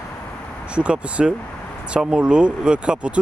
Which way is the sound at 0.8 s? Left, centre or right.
Centre.